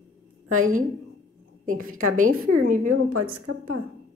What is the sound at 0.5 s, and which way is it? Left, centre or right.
Speech, right.